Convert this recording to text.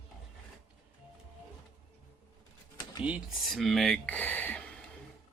I cmyk.